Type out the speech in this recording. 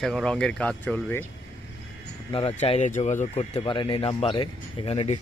এখন রঙের কাজ চলবে। আপনারা চাইলে যোগাযোগ করতে পারেন এই নাম্বারে। এখানে।